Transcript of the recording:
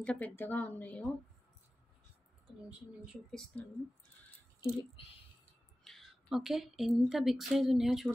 ఎంత పెద్దగా ఉన్నాయో ఒక నిమిషం నేను చూపిస్తాను. ఇవి ఓకే, ఎంత బిగ్ సైజ్ ఉన్నాయో.